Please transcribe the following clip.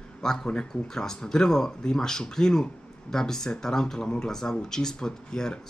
Ovako neko ukrasno drvo da ima šupljinu da bi se tarantula mogla zavući ispod, jer